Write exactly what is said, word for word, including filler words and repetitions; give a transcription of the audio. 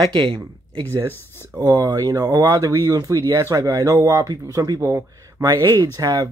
That game exists, or, you know, a lot of the Wii U and three D S, right? But I know a lot of people, some people my age have.